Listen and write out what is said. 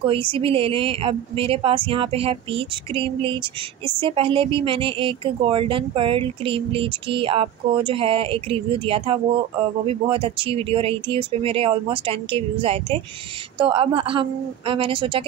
कोई सी भी ले लें। अब मेरे पास यहाँ पे है peach cream bleach. इससे पहले भी मैंने एक golden pearl cream bleach की आपको जो है एक रिव्यू दिया था, वो भी बहुत अच्छी वीडियो रही थी, उस पर मेरे ऑलमोस्ट 10K views आए थे। तो अब मैंने सोचा कि।